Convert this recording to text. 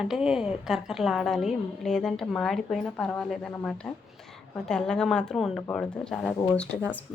అంటే కరకరలాడాలి, లేదంటే మాడిపోయినా పర్వాలేదన్నమాట. తెల్లగా మాత్రం ఉండకూడదు, చాలా రోస్ట్గా.